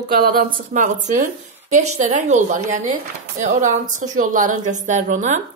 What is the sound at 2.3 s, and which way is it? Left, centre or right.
Speech, right.